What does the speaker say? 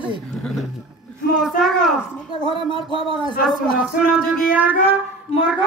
ମଉସା ଗୋ। ମତେ ଘରେ ମାର ଖୁଆବା। ଶୁଣ ଶୁଣ ଯୁଗିଆ ଗୋ, ମୋର।